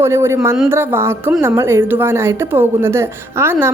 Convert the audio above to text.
ഒരു മന്ത്രവാക്കും നമ്മൾ എഴുതുവാനായിട്ട് പോകുന്നത്. ആ.